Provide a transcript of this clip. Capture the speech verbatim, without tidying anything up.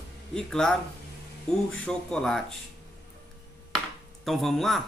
E claro, o chocolate. Então vamos lá?